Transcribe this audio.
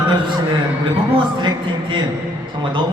만들어주시는 우리 퍼포먼스 directing 팀 정말 너무.